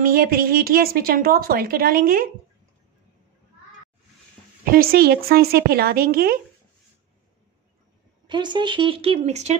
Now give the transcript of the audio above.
ये pre heat है, इसमें चंद ड्रॉप्स ऑयल के डालेंगे। फिर से यकसां इसे फैला देंगे। फिर से शीट की मिक्सचर।